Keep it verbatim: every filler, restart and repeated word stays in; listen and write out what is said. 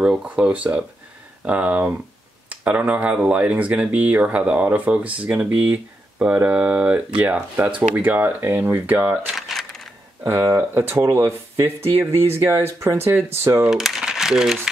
Real close up. Um, I don't know how the lighting is gonna be or how the autofocus is gonna be, but uh, yeah, that's what we got, and we've got uh, a total of fifty of these guys printed. So there's